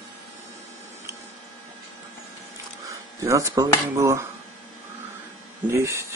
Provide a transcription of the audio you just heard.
12,5 было. 10.